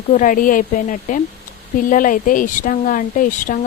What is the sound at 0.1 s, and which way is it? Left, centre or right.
Speech, left.